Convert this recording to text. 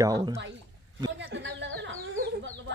ចោល។ អូញ៉ាទៅនៅលើណោះ។